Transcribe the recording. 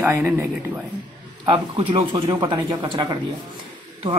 Ion है negative ion. अब कुछ लोग सोच रहे हो पता नहीं क्या कचरा कर दिया, तो।